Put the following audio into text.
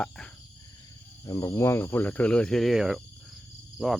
บักม่วงก็พุ้นละ เทอเลอเทเล รอบ